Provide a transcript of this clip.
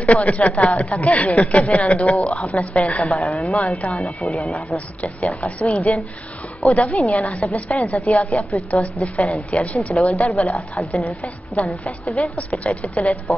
Kontra ta' Kevin. Kevin għandu ħafna esperjenza barra minn Malta, nafu li għamel ħafna suċċessi anka Sweden. U Davinia, naħseb l-esperjenza tiegħek hija pjuttost differenti għaliex inti l-ewwel darba li qatt ħadt dan il-festival u spiċċajt fit-tielet post.